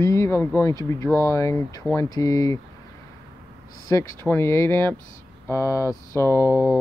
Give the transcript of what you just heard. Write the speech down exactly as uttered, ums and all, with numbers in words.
Believe I'm going to be drawing twenty-six, twenty-eight amps. Uh, so.